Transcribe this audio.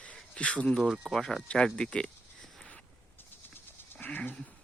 কি সুন্দর কুয়াশা চারদিকে।